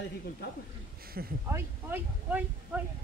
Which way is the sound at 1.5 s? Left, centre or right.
Centre.